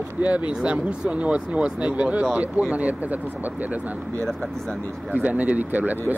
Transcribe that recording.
Jelvényszám 28845. Honnan érkezett, ha szabad kérdeznem? BRFK 14 kerület. 14. kerület.